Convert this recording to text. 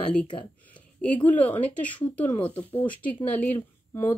নালিকা। এগুলো অনেকটা সুতোর মতো, পৌষ্টিক নালীর।